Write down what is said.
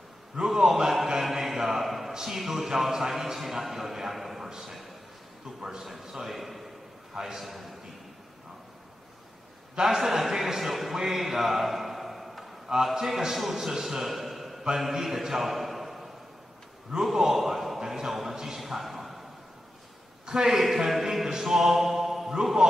如果我们跟那个基督教在一起呢，有2个 percent，2%，所以还是很低啊。但是呢，这个是为了啊，这个数字是本地的教徒。如果等一下我们继续看啊，可以肯定的说，如果。